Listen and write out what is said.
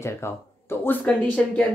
का हो, तो उस कंडीशन के।